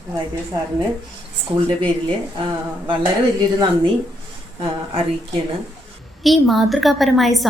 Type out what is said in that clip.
വാര്യർ സാറിന് സ്കൂളിന്റെ പേരിൽ വളരെ വലിയൊരു നന്ദി അറിയിക്കുകയാണ്. ഈ മാതൃകാപരമായ.